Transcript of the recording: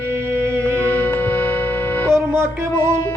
কর্মা কেবল।